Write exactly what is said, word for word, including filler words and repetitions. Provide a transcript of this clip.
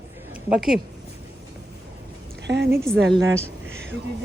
Bakayım. Ha, ne güzeller.